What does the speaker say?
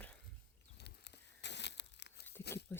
Ось такі.